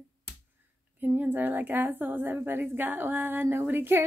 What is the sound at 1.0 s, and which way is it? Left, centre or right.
Speech, right.